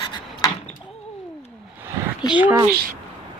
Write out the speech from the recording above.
He's trash.